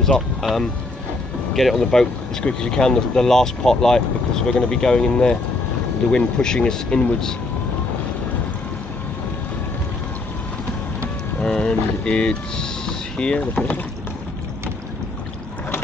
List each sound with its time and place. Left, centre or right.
0.4 s speech: centre
11.3 s vehicle: centre